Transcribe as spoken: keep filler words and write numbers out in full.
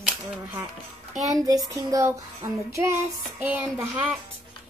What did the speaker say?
Little hat. And this can go on the dress and the hat.